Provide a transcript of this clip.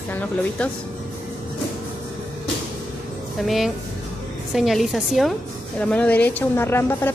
Están los globitos. También señalización. En la mano derecha una rampa para